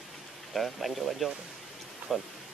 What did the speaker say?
តើបាញ់ចូលបាញ់ចូលខន។